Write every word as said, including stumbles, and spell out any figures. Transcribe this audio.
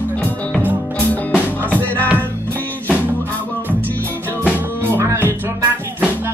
I said I'll please you, I won't tease you.